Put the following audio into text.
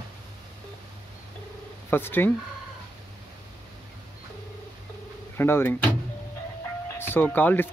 First ring, ரெண்டாவது ring. So கால்.